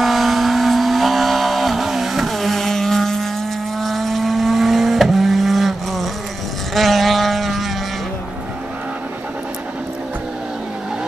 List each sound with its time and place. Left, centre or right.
0.0 s vehicle: centre